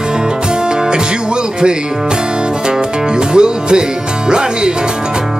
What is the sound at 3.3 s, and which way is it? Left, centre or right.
Music, right.